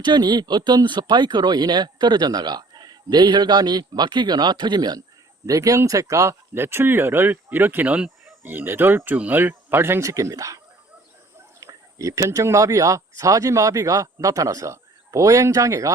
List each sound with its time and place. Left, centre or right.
0.0 s speech: right
5.5 s speech: right
7.9 s fowl: centre
8.4 s speech: right
10.0 s speech: right
11.7 s speech: right